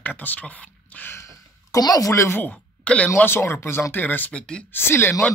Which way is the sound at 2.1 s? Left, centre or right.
Left.